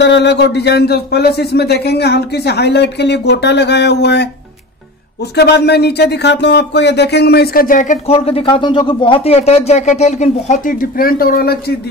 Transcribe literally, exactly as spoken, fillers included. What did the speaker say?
अलग और design. Plus इसमें देखेंगे हल्की से हाईलाइट के लिए गोटा लगाया हुआ है। उसके बाद मैं नीचे दिखाता हूँ आपको, ये देखेंगे मैं इसका जैकेट खोल के दिखाता हूँ, जो कि बहुत ही अटैच जैकेट है, लेकिन बहुत ही डिफरेंट और अलग चीज।